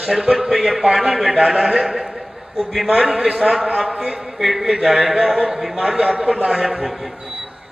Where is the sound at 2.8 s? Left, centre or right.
Right.